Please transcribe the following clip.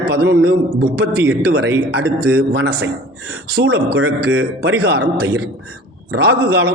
11:38 வரை. அடுத்து வனசை. சூலம் கிழக்கு. பரிகாரம் தயிர். ராகு காலம்.